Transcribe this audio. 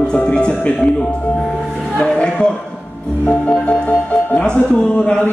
Za 35 minút. To je rekord. No a sme tu rally.